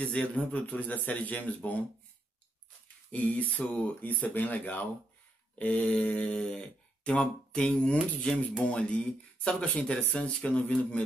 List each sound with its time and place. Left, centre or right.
0.0 s speech: left
3.1 s speech: left